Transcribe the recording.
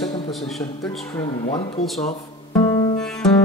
Second position, third string, one pulls off.